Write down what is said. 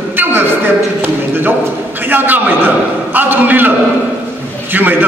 Teokha step chi chuimeida jong, khayākāmeida, athumlila chuimeida,